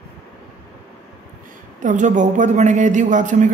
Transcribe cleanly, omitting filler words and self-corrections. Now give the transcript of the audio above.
तो अब जो बहुपद बनेगा ये द्विघात समीकरण।